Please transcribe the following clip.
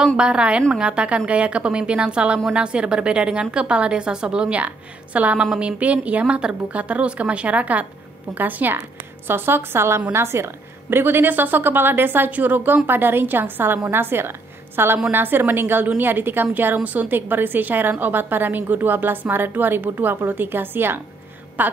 Bahrain mengatakan gaya kepemimpinan Salamunasir berbeda dengan kepala desa sebelumnya. Selama memimpin, ia mah terbuka terus ke masyarakat. Pungkasnya, sosok Salamunasir. Berikut ini sosok kepala desa Curugong Padarincang Salamunasir. Salamunasir meninggal dunia ditikam jarum suntik berisi cairan obat pada Minggu 12 Maret 2023 siang. Pak.